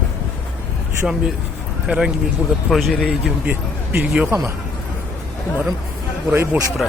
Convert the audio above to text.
Şu an herhangi bir burada projeyle ilgili bir bilgi yok ama umarım burayı boş bırak.